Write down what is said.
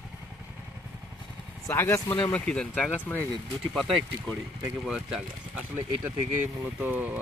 চা গাছ মানে আমরা কি জানি? চা গাছ মানে যে দুটি পাতা একটি কড়ি, এটাকে বলা চা গাছ। আসলে এটা থেকে মূলত।